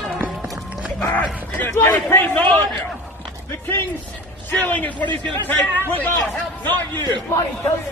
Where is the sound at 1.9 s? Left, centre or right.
Left.